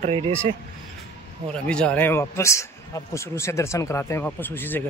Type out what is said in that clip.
Area से, और अभी जा रहे हैं वापस। आपको शुरू से दर्शन कराते हैं वापस उसी जगह।